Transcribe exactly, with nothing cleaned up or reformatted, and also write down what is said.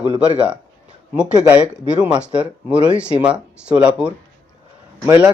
गुलबर्गा. मुख्य गायक बिरू मास्तर, मुरळी सीमा, सोलापूर. महिला.